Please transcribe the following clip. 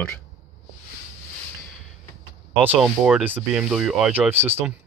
Also on board is the BMW iDrive system.